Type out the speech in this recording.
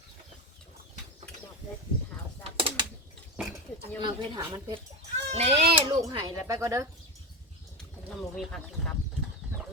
บอกเลยขาวซับ มันเพชรหามันเพชรนี่ลูกใหายแล้วไปก็เด้อ น้ำหมูมีผักกินกับ